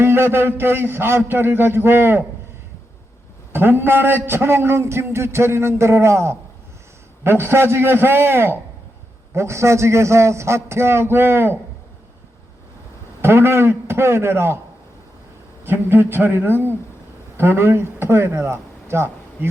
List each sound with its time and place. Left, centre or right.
0.0 s a man's voice: right
3.5 s a man's voice: right
13.2 s a man's voice: right
15.6 s a man's voice: right